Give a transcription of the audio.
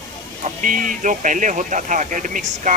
अभी जो पहले होता था एकेडमिक्स का।